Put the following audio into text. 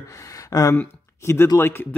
He did like